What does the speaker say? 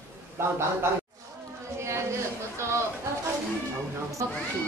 当。